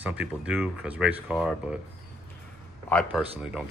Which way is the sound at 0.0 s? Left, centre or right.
Centre.